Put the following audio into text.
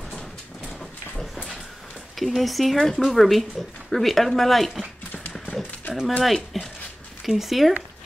Can you guys see her? Move, Ruby. Ruby, out of my light. Out of my light. Can you see her?